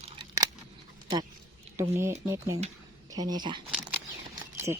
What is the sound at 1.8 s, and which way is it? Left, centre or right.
Speech, centre.